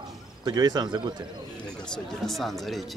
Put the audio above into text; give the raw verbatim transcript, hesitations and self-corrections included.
Gasogi wayisanze gute? Gasogi nasanze ari.